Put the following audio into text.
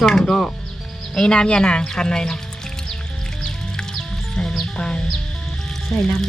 สองดอก ไอ้น้ำยานางคั้นไว้เนาะ ใส่ลงไป ใส่น้ำ